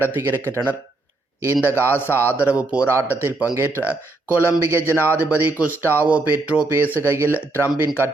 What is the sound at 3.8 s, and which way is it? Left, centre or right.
Speech, right.